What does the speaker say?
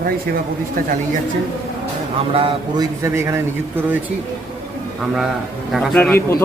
সেবা প্রতিষ্ঠা চালিয়ে যাচ্ছেন। আমরা পুরোহিত হিসাবে এখানে নিযুক্ত রয়েছি। আমরা দেখাশোনা করি।